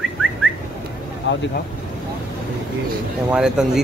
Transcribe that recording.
आओ दिखाओ। हमारे तंजील।